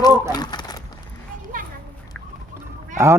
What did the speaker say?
เอา